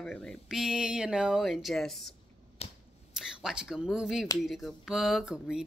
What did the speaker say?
It may be, and just watch a good movie, read a good book, or read.